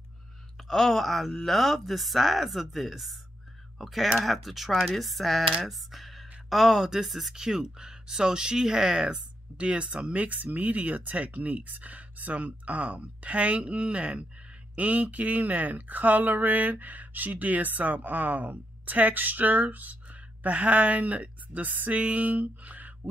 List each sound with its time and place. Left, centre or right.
0.6 s speech: centre
5.6 s a sound: centre
6.5 s speech: centre
7.3 s speech: centre
10.1 s speech: right